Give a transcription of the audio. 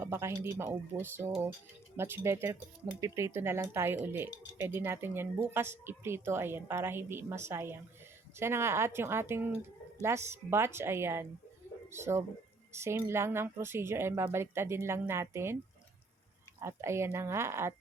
Baka hindi maubos. So, much better magpiprito na lang tayo uli. Pwede natin yan bukas iprito, ayan, para hindi masayang. Sana nga at yung ating last batch, ayan. So, same lang ng procedure, ay babaliktad din lang natin. At ayan na nga, at